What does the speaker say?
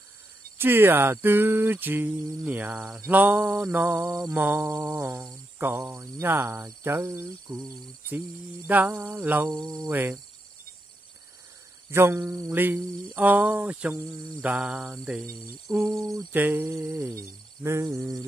Chia tư chỉ nhà lo nó mò có nhà chớ cụ chỉ đã lâu ê rong li o xong đàn để u chê nữ.